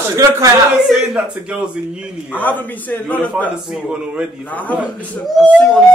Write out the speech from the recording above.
She's gonna cut out. You're saying that to girls in uni. I haven't been saying none of that. You would have found a sweet one already. No, I haven't. Listen, a sweet one.